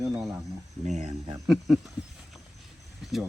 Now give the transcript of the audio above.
เนื้อนอนหลังเนาะ แม่นครับ